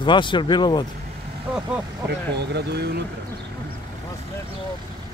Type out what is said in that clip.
Vas je li bilo vode? Preko ogradu i unutra.